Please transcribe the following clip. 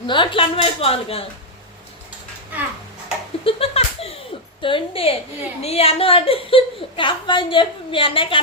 నోట్లు అన్నమైపోవాలి కదా. తొండి నీ అన్నం అంటే కఫ్ అని చెప్పి మీ అన్నయ్యకి.